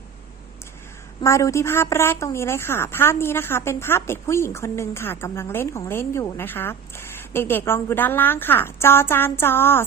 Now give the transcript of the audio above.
มาดูที่ภาพแรกตรงนี้เลยค่ะ ภาพนี้นะคะเป็นภาพเด็กผู้หญิงคนหนึ่งค่ะกำลังเล่นของเล่นอยู่นะคะ เด็กๆลองดูด้านล่างค่ะ จอจานจอ